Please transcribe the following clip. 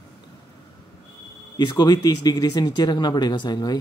इसको भी 30 डिग्री से नीचे रखना पड़ेगा साहिल भाई।